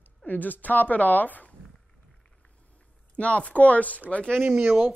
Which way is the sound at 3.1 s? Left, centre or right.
Left.